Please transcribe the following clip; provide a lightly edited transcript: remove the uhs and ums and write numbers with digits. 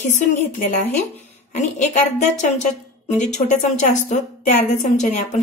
खिसून घेतलेला आहे आणि एक अर्धा चमचा म्हणजे छोटा चमचा असतो त्या अर्ध्या चमच्याने आपण.